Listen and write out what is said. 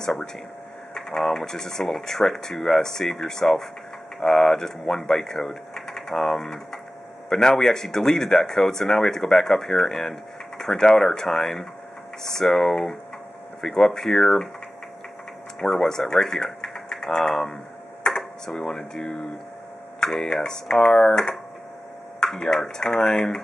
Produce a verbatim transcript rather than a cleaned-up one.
Subroutine, um, which is just a little trick to uh, save yourself uh, just one bytecode. Um, but now we actually deleted that code, so now we have to go back up here and print out our time. So if we go up here, where was that? Right here. Um, so we want to do J S R P R time.